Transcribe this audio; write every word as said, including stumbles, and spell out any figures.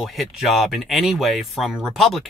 Hit job in any way from Republicans.